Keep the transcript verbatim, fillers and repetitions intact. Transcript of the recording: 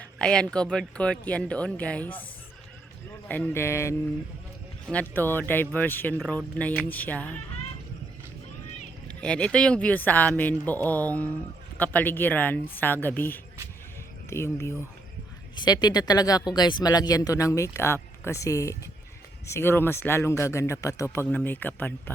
Ayan, covered court yan doon, guys. And then, nga to, diversion road na yan siya. Ayan, ito yung view sa amin, buong kapaligiran sa gabi. Ito yung view. Excited na talaga ako, guys, malagyan to ng makeup kasi siguro mas lalong gaganda pa to pag na-makeupan pa.